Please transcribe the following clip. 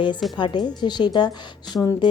এসে ফাটে, সেইটা শুনতে।